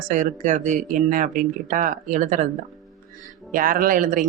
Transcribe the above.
இருக்கிறது என்ன அப்படின்னு கேட்டால் எழுதுறது தான். யாரெல்லாம் எழுதுறீங்க?